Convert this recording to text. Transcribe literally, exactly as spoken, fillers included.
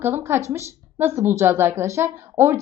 Bakalım kaçmış? Nasıl bulacağız arkadaşlar?